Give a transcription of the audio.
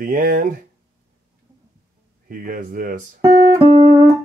The end, he has this.